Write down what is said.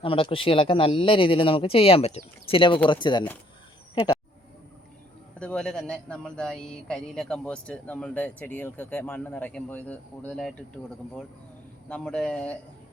നമ്മുടെ കൃഷികളൊക്കെ നല്ല രീതിയിൽ നമുക്ക് ചെയ്യാൻ പറ്റും, ചിലവ് കുറച്ച് തന്നെ കേട്ടോ. അതുപോലെ തന്നെ നമ്മളുടെ ഈ കരിയില കമ്പോസ്റ്റ് നമ്മളുടെ ചെടികൾക്കൊക്കെ മണ്ണ് നിറയ്ക്കുമ്പോൾ ഇത് കൂടുതലായിട്ട് ഇട്ട് കൊടുക്കുമ്പോൾ നമ്മുടെ